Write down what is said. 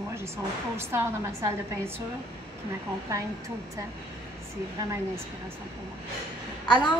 Moi, j'ai son poster dans ma salle de peinture qui m'accompagne tout le temps. C'est vraiment une inspiration pour moi. Alors,